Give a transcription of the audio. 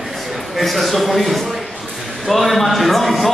È il sassofonista. Tore.